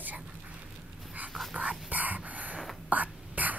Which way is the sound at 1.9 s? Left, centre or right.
Right.